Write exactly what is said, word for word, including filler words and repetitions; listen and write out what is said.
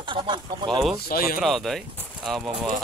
भाउ खतरा हो त है। आमामा।